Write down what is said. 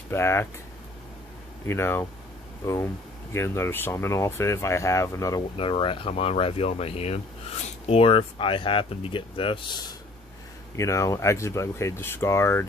Back, you know, boom, get another summon off it if I have another Hamon Raviel in my hand. Or if I happen to get this, you know, I could just be like, okay, discard.